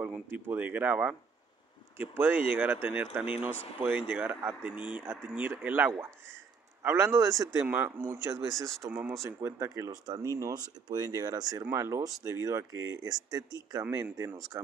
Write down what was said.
Algún tipo de grava que puede llegar a tener taninos, pueden llegar a teñir el agua. Hablando de ese tema, muchas veces tomamos en cuenta que los taninos pueden llegar a ser malos debido a que estéticamente nos cambian.